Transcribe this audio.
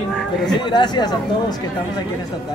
Pero sí, gracias a todos que estamos aquí en esta tarde.